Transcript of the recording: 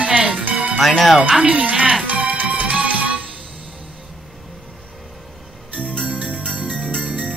Head. I know. I'm doing that.